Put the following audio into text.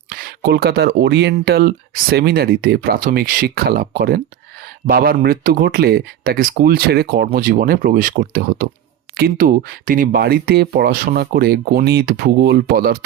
কলকাতার ওরিয়েন্টাল সেমিনারিতে প্রাথমিক শিক্ষা লাভ করেন। বাবার মৃত্যু ঘটলে তাকে স্কুল ছেড়ে কর্মজীবনে প্রবেশ করতে হতো, কিন্তু তিনি বাড়িতে পড়াশোনা করে গণিত, ভূগোল, পদার্থ।